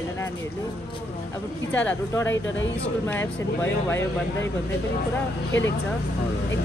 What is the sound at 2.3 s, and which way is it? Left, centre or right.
Speech, left.